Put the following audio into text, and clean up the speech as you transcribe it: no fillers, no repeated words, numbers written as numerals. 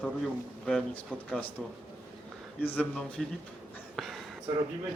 Laboratorium BMX Podcastu. Jest ze mną Filip. Co robimy?